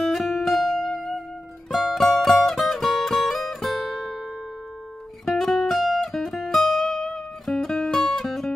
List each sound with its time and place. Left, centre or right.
0.1 s music: centre
5.2 s guitar: centre